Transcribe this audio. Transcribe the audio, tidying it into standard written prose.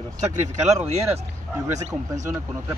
Sacrificar las rodilleras, yo creo que se compensa una con otra.